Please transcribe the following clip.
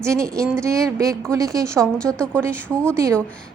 যিনি ইন্দ্রিয়ের বেগগুলিকে সংযত করে সুদৃঢ়।